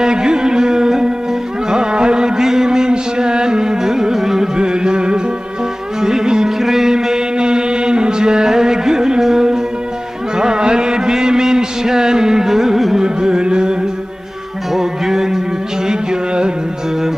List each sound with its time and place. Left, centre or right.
0.0 s music: right
4.5 s music: right
6.7 s mantra: centre
10.3 s music: right
12.9 s music: right
14.7 s music: centre
15.9 s music: right